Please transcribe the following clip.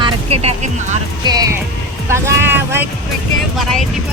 Market आहे, market बघा, वेगवेगळे व्हरायटी.